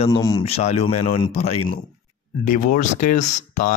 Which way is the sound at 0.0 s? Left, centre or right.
Centre.